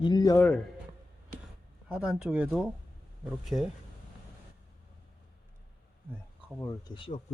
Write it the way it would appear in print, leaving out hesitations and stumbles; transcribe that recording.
1열 하단 쪽에도 이렇게 커버를 이렇게 씌웠고요.